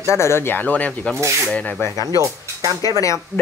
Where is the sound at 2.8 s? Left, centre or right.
Left.